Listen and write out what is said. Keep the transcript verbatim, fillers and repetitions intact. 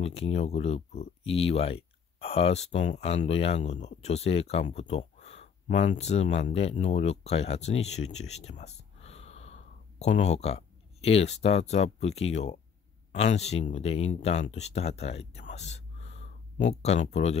企業グループイーワイ、アーストンアンドヤングの女性幹部とマンツーマンで能力開発に集中しています。このほか、A スタートアップ企業アンシングでインターンとして働いています。目下のプロジェ